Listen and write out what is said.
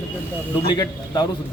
Duplicate दारूसुद्धा.